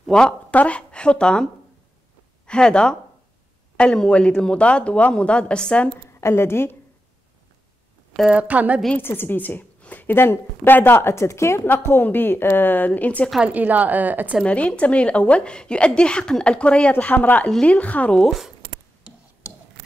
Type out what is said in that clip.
وطرح حطام هذا المولد المضاد ومضاد أجسام الذي قام بتثبيته. إذن بعد التذكير نقوم بالانتقال إلى التمارين. التمرين الأول: يؤدي حقن الكريات الحمراء للخروف.